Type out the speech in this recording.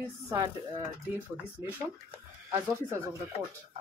Sad day for this nation. As officers of the court,